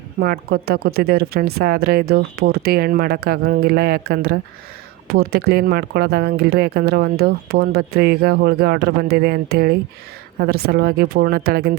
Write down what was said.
ಮಾಡ್ಕೋತಾ ಕೂತಿದ್ದೇವೆ ರೀ ಫ್ರೆಂಡ್ಸ್. ಆದರೆ ಇದು ಪೂರ್ತಿ ಎಂಡ್ ಮಾಡೋಕ್ಕಾಗಂಗಿಲ್ಲ, ಯಾಕಂದ್ರೆ ಪೂರ್ತಿ ಕ್ಲೀನ್ ಮಾಡ್ಕೊಳ್ಳೋದಾಗಂಗಿಲ್ಲ ರೀ. ಯಾಕಂದ್ರೆ ಒಂದು ಫೋನ್ ಬತ್ರಿ ಈಗ ಹೋಳಿಗೆ ಆರ್ಡ್ರ್ ಬಂದಿದೆ ಅಂಥೇಳಿ, ಅದ್ರ ಸಲುವಾಗಿ ಪೂರ್ಣ ತೆಳಗಿಂದ.